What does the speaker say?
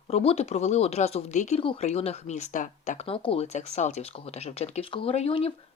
Роботи провели одразу в декількох районах міста. Так, на околицях Салтівського та Шевченківського районів.